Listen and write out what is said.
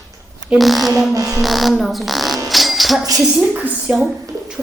50 TL'm var, şunu almam lazım. Sesini kıs ya. Çok.